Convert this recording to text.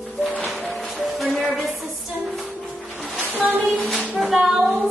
For nervous system, plumbing for bowels.